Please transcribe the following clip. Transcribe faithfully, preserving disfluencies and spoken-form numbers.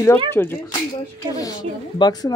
Pilot çocuk. Baksın.